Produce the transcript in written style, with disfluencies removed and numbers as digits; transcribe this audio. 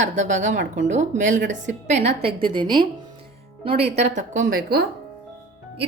ಅರ್ಧ ಭಾಗ ಮಾಡಿಕೊಂಡು ಮೇಲ್ಗಡೆ ಸಿಪ್ಪೆನ ತೆಗೆದಿದ್ದೀನಿ ನೋಡಿ. ಈ ಥರ ತಕ್ಕೊಬೇಕು. ಈ